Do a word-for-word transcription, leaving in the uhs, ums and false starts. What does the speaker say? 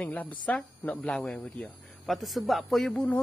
Lah besar nak belawai dia. Lepas tu sebab apa dia bunuh?